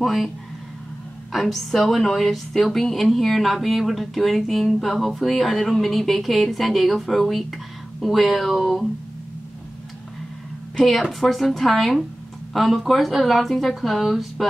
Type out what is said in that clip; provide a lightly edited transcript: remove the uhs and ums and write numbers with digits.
Point. I'm so annoyed of still being in here, not being able to do anything, but hopefully our little mini vacay to San Diego for a week will pay up for some time. Of course, a lot of things are closed, but